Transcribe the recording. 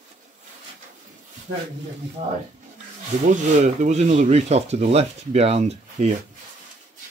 Very undignified. There was another route off to the left behind here.